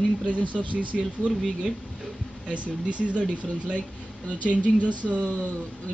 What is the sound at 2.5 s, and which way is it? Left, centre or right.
Speech, right.